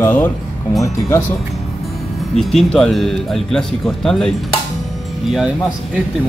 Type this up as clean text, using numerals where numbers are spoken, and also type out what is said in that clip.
Como en este caso, distinto al clásico Stanley. Y además este